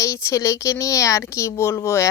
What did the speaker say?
এই ছেলেকে নিয়ে আর কি বলবো।